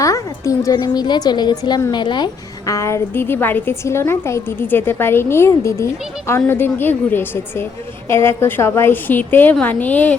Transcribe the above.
তিনজনে মিলে চলে গেছিলাম মেলায়। আর দিদি বাড়িতে ছিল না, তাই দিদি যেতে পারেনি। দিদি অন্যদিন গিয়ে ঘুরে এসেছে। এ দেখো সবাই শীতে মানে।